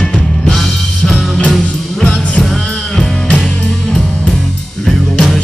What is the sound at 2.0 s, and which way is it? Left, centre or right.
Music, centre.